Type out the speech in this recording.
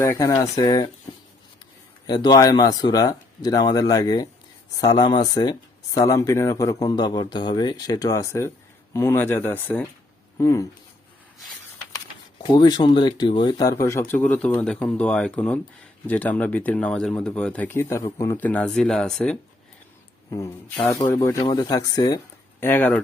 এখানে আছে দোয়ায়ে মাসুরা, যেটা আমাদের লাগে। সালাম আছে, সালাম পিনের উপরে কোন দোয়া পড়তে হবে সেটাও আছে, মুনাজাত আছে। খুবই সুন্দর একটি বই। তারপরে সবচেয়ে গুরুত্বপূর্ণ দেখুন দোয়ায়ে কুনুত, যেটা আমরা বিতির নামাজের মধ্যে পড়ে থাকি। তারপর কুনুতে নাজিলা আছে। তারপরে বইটার মধ্যে থাকছে 11।